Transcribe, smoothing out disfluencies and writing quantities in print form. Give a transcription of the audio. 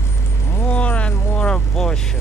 More and more abortion.